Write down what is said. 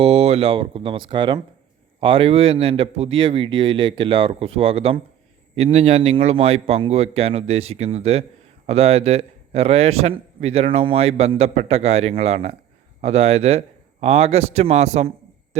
എല്ലാവർക്കും നമസ്കാരം. അറിവ് എന്ന എന്റെ പുതിയ വീഡിയോയിലേക്ക് എല്ലാവർക്കും സ്വാഗതം. ഇന്ന് ഞാൻ നിങ്ങളുമായി പങ്കുവയ്ക്കാൻ ഉദ്ദേശിക്കുന്നത്, അതായത് റേഷൻ വിതരണവുമായി ബന്ധപ്പെട്ട കാര്യങ്ങളാണ്. അതായത് ആഗസ്റ്റ് മാസത്തെ